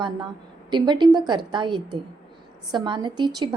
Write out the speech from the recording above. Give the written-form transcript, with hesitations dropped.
टिंबटिंब करता येते. समानतेची.